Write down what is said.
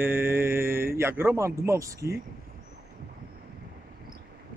Jak Roman Dmowski.